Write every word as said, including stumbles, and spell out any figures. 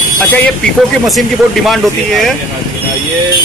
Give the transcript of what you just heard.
अच्छा, ये पीको की मशीन की बहुत डिमांड होती है। हाँ जी हाँ, ये।